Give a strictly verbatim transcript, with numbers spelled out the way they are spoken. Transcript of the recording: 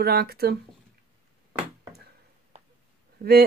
Bıraktım. Ve